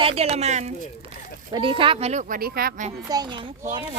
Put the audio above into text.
เยอรมัน สวัสดีครับแม่ลูกสวัสดีครับแม่ ใส่หยังถอน